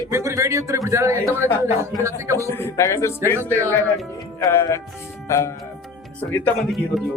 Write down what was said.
మీ గురించి వెయిట్ చేస్తున్నారు ఇప్పుడు జనాలు ఎంతమంది వచ్చారు? మీరు వస్తే ఇంకా బాగుండు. నాకు అసలు స్పేస్ లేదు. సో ఎంతమందికి ఈరోజు?